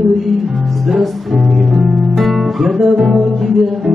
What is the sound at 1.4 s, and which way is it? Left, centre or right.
Music, centre.